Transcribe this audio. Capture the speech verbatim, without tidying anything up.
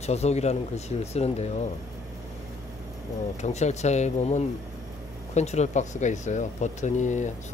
저속이라는 글씨를 쓰는데요. 어, 경찰차에 보면 컨트롤 박스가 있어요. 버튼이.